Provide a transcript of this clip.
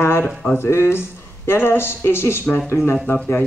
Nyár, az ősz jeles és ismert ünnepnapjai.